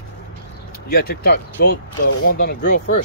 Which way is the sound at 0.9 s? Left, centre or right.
Left.